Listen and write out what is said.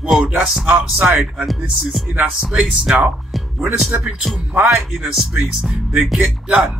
Well, that's outside and this is inner space now. When I step into my inner space, they get done.